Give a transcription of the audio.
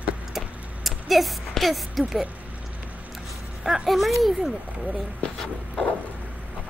This is stupid. Am I even recording?